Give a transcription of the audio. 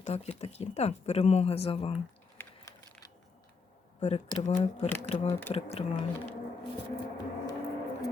Так і так і так. Перемога за вами. Перекриваю, перекриваю, перекриваю.